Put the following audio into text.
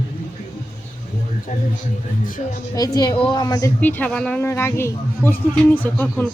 এই যে ও আমাদের পিঠা বানানোর আগেই প্রস্তুতি নিছে কখন।